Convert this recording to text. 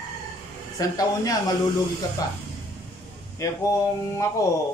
Isang taon niya, malulugi ka pa. Eh kung ako,